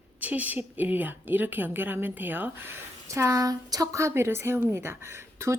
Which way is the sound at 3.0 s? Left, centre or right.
Right.